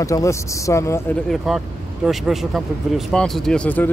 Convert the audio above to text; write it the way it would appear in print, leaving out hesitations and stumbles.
Countdown lists on at 8 o'clock. Special Conflict video sponsors, DSS.